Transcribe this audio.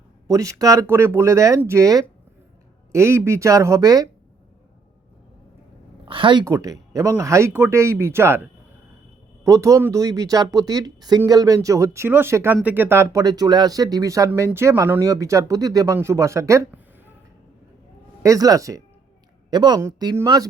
পরিষ্কার করে বলে দেন যে এই বিচার হবে হাইকোর্টে, এবং হাইকোর্টে এই বিচার প্রথম দুই বিচারপতির সিঙ্গেল বেঞ্চে হচ্ছিল, সেখান থেকে তারপরে চলে আসে ডিভিশন বেঞ্চে মাননীয় বিচারপতি দেবাংশু বসাকের এজলাসে, এবং 3 মাস।